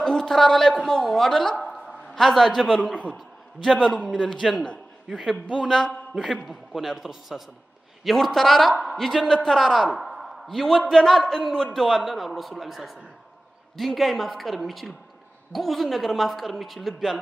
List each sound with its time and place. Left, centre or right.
0.0 s a man's voice: centre
1.6 s a sound: centre
4.0 s a man's voice: left
4.3 s a woman's voice: centre
6.4 s a man's voice: centre
9.8 s a sound: centre
10.9 s a man's voice: centre